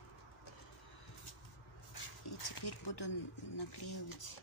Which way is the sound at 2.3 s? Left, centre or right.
Left.